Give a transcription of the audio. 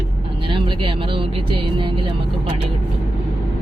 അങ്ങനെ നമ്മൾ ക്യാമറ നോക്കി ചെയ്യുന്നെങ്കിൽ നമുക്ക് പണി കിട്ടും.